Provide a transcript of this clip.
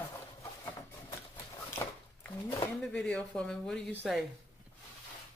When you end the video for me, what do you say?